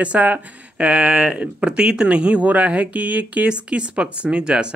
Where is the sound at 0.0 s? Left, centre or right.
Right.